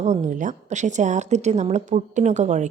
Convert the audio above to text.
ഒന്നുമില്ല. പക്ഷേ ചേർത്തിട്ട് നമ്മൾ പുട്ടിനൊക്കെ കുഴയ്ക്കും.